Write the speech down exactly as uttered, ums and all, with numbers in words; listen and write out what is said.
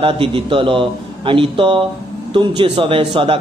ती दितलो आनी तो तुमचे सवे सदां.